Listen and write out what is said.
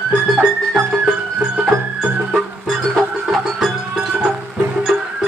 (no speech)